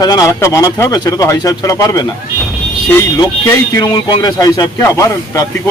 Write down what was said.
শাহজাহান আর একটা বানাতে হবে, সেটা তো হাজি সাহেব ছাড়া পারবে না। সেই লক্ষ্যেই তৃণমূল কংগ্রেস হাজি সাহেবকে আবার প্রার্থী।